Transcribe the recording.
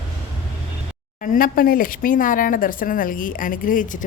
കണ്ണപ്പന് ലക്ഷ്മി നാരായണ ദർശനം നൽകി അനുഗ്രഹിച്ചിട്ട്.